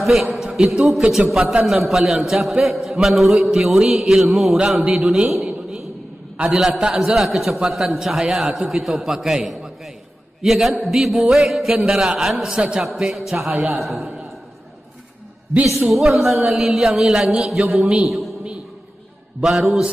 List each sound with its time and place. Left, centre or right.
0.0 s a man's voice: centre
0.4 s a sound: centre
0.7 s a man's voice: centre
5.3 s a sound: centre
6.8 s a man's voice: centre
13.7 s a man's voice: centre
15.6 s a man's voice: centre
19.4 s a man's voice: centre